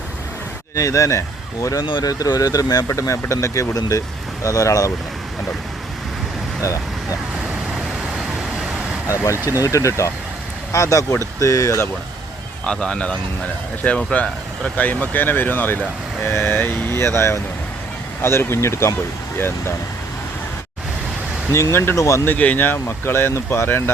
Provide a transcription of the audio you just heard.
ഇതന്നെ ഓരോന്നും ഓരോരുത്തർ ഓരോരുത്തർ മേപ്പെട്ട് മേപ്പെട്ട് എന്തൊക്കെയോ വിടുന്നുണ്ട്. അത് ഒരാളതാ വിടണം, കണ്ടോ? അതാ അതാ അത് വലിച്ച് നീട്ടുണ്ട് കേട്ടോ. അതാ കൊടുത്ത് അതാ പോണെ ആ സാധനം. അതങ്ങനെ. പക്ഷേ ഇത്ര കൈമക്കേനെ വരുമെന്നറിയില്ല. ഈ ഏതായ വന്നു അതൊരു കുഞ്ഞെടുക്കാൻ പോയി. എന്താണ് ഇങ്ങോട്ട് വന്നു കഴിഞ്ഞാൽ മക്കളെ എന്ന് പറയണ്ട.